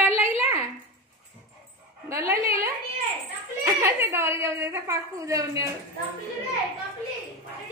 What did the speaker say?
ଡର ଲାଗିଲା? ଡର ଲାଗିଲା? ସେ ଡରି ଯାଉଛି, ତା ପାଖକୁ ଯାଉନି ଆଉ।